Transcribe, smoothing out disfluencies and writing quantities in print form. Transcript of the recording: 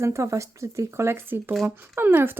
Prezentować tutaj tej kolekcji, bo ona już